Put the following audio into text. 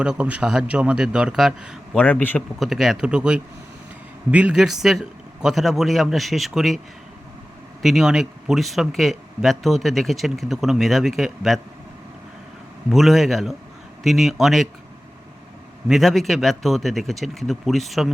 রকম সাহায্য আমাদের দরকার। পড়ার বিষয়ের পক্ষ থেকে এতটুকুই। বিল গেটসের কথাটা বলেই আমরা শেষ করি। তিনি অনেক পরিশ্রমকে ব্যর্থ হতে দেখেছেন, কিন্তু কোনো মেধাবীকে ভুল হয়ে গেল। তিনি অনেক মেধাবীকে ব্যর্থ হতে দেখেছেন, কিন্তু পরিশ্রম।